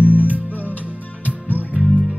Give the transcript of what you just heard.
(no speech)